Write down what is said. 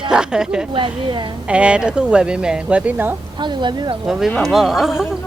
ဝယ်ပေးရ အဲတခုဝယ်ပေးမယ်ဝယ်ပေးနော်။ ဟုတ်ကဲ့ဝယ်ပေးပါ။ ဝယ်ပေးမှာပေါ့။